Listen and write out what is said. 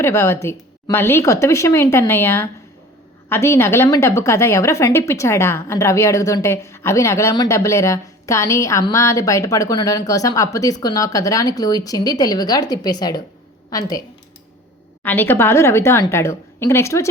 ప్రభావతి. మళ్ళీ కొత్త విషయం ఏంటన్నయ్యా, అది నగలమ్మ డబ్బు కదా, ఎవరో ఫ్రెండ్ ఇప్పించాడా అని రవి అడుగుతుంటే, అవి నగలమ్మ డబ్బులేరా, కానీ అమ్మ అది బయటపడకుండా ఉండడం కోసం అప్పు తీసుకున్నావు కదరా అని క్లూ ఇచ్చింది, తెలివిగా తిప్పేశాడు అంతే అనేక బాలు రవితో అంటాడు. ఇంక నెక్స్ట్ వచ్చి.